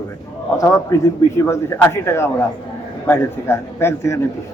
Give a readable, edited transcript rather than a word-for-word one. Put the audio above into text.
অথবা পৃথিবীর বেশিরভাগ দেশে 80 টাকা আমরা বাইরে থেকে আনি, ব্যাংক থেকে আনি।